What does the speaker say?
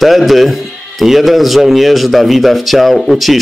Wtedy jeden z żołnierzy Dawida chciał uciszyć.